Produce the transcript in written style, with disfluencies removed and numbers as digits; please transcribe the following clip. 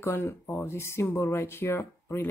Icon or this symbol right here.